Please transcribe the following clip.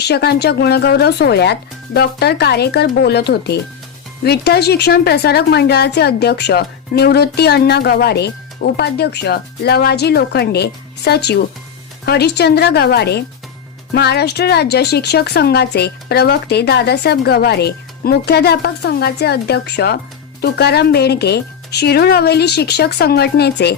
शिक्षकांच्या गुणगौरव सोहळ्यात डॉक्टर कारेकर बोलत होते. विठ्ठल शिक्षण प्रसारक मंडळाचे अध्यक्ष निवृत्ती अण्णा गवारे, उपाध्यक्ष लवाजी लोखंडे, सचिव हरिश्चंद्र गवारे, महाराष्ट्र राज्य शिक्षक संघाचे प्रवक्ते दादासाहेब गवारे, मुख्याध्यापक संघाचे अध्यक्ष तुकाराम बेणके, शिरूर हवेली शिक्षक संघटनेचे.